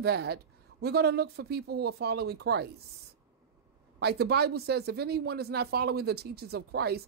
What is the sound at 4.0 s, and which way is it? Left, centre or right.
Speech, right.